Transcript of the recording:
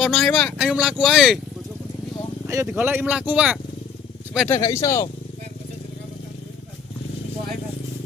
Kono ae, Pak. Ayo mlaku ae. Ayo digoleki mlaku, Pak. Sepeda gak iso.